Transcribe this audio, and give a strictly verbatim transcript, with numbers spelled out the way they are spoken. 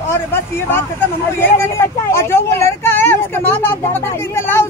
और बस ये बात खत्म, हमको यही करनी है। और जो वो लड़का है उसके माँ बाप को पकड़ के इधर लाओ।